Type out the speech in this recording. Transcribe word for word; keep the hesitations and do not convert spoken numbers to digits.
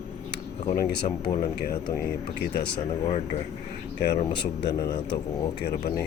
Ako nang gisampulan kay atong ipakita sa nag-order kay aron masugdan na nato kung okay ra ba ni.